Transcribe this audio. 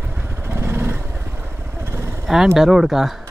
And है road का।